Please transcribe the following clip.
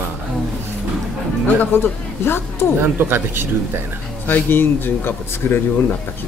なんか本当やっとなんとかできるみたいな。最近純カップ作れるようになった気。